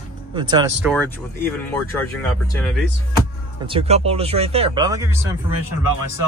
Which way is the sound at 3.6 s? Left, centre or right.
Centre.